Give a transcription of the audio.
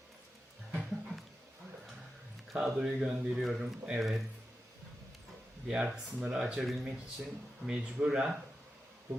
Kadroyu gönderiyorum. Evet. Diğer kısımları açabilmek için mecburen bu